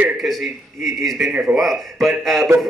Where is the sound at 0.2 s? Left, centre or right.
Centre.